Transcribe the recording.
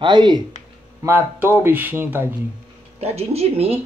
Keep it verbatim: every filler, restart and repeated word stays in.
Aí, matou o bichinho, tadinho. Tadinho de mim.